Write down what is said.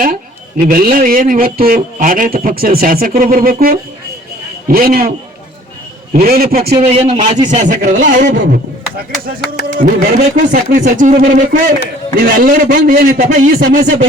ನೀವೆಲ್ಲ ಏನು ಇವತ್ತು ಆಡಳಿತ ಪಕ್ಷದ ಶಾಸಕರು ಬರಬೇಕು, ಏನು ವಿರೋಧ ಪಕ್ಷದ ಏನು ಮಾಜಿ ಶಾಸಕರದಲ್ಲ ಅವರು ಬರ್ಬೇಕು, ನೀವು ಬರ್ಬೇಕು, ಸಕ್ರಿಯ ಸಚಿವರು ಬರ್ಬೇಕು. ನೀವೆಲ್ಲರೂ ಬಂದು ಏನೈತಪ್ಪ ಈ ಸಮಸ್ಯೆ.